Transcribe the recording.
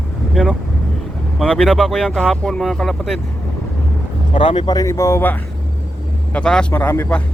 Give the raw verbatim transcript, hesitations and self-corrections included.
Yan o. Mga binaba ko yan kahapon, mga kalapatid. Marami pa rin ibababa. Sa taas, marami pa.